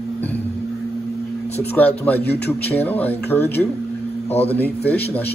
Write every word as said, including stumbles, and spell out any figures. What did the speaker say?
Subscribe to my YouTube channel. I encourage you. All the neat fish, and I